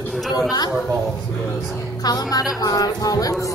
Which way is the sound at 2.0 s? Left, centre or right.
Left.